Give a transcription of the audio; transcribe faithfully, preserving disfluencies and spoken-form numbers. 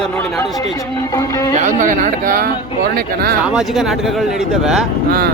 ನೋಡಿ ನಾಟಕ ಸ್ಟೇಜ್. ಯಾವ್ದು ಮಗ ನಾಟಕ? ಪೌರಾಣಿಕನಾ? ಸಾಮಾಜಿಕ ನಾಟಕಗಳು ನಡೀತವೆ. ಹಾ.